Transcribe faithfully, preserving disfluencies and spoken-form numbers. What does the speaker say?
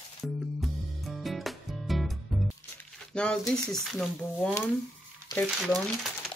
Now this is number one peplum.